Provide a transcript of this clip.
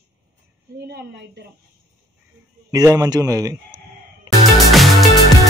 నేను అమ్మ ఇద్దరం. డిజైన్ మంచిగా ఉన్నది ఇది.